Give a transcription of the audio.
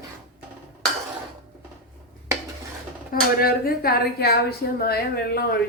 അവരവർക്ക് കറിക്ക് ആവശ്യമായ വെള്ളം.